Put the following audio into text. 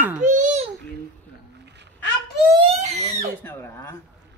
ఏం చేసినావురా?